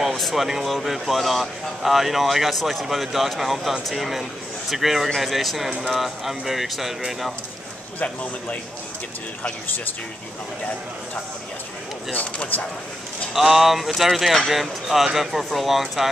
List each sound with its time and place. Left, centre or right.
0.0 s speech: centre
8.0 s a man's voice: left
12.1 s a man's voice: left
13.3 s speech: centre